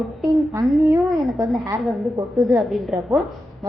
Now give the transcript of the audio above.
Routine பண்ணியும் எனக்கு வந்து ஹேர் வந்து கொட்டுது அப்படின்றப்போ.